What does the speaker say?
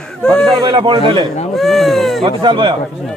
कति साल पहिला पढेको? कति साल भयो?